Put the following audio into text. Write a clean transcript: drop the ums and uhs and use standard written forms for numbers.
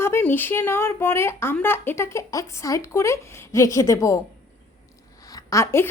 ভাবে মিশিয়ে নেওয়ার পরে আমরা এটাকে এক সাইড করে রেখে দেব। আর